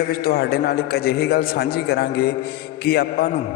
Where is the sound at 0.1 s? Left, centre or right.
Left.